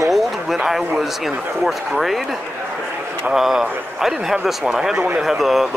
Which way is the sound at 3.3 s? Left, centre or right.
Centre.